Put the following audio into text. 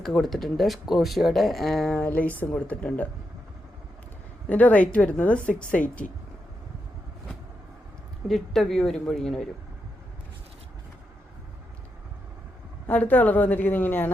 കൊടുത്തിട്ടുണ്ട്. ക്രോഷിയോയുടെ ലേസും കൊടുത്തിട്ടുണ്ട്. ഇതിന്റെ റേറ്റ് വരുന്നത് 680. ഇതിട്ട വ്യൂ വരുമ്പോൾ ഇങ്ങനെ വരും. അടുത്ത കളർ വന്നിരിക്കുന്നത് ഇങ്ങനെയാണ്.